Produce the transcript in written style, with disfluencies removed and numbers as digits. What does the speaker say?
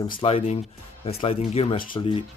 Sliding gear mesh, czyli